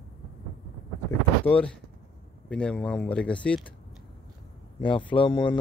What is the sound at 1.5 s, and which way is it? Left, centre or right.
Speech, centre.